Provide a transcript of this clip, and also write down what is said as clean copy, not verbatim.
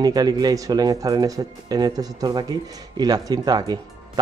Nickel y Glaze suelen estar en este sector de aquí y las tintas aquí.